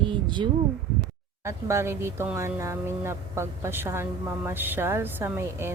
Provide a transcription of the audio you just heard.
Video. At bali dito nga namin napagpasyahan mamasyal sa may.